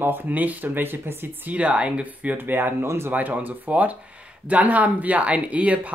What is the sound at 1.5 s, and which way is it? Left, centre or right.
Speech, right.